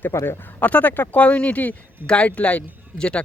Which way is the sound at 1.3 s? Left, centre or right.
Left.